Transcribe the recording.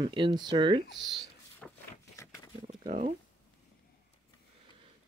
Inserts. There we go.